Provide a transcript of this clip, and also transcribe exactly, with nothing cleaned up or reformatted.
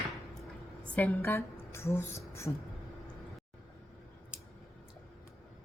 생강 두 스푼.